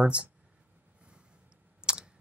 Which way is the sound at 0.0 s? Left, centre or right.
Right.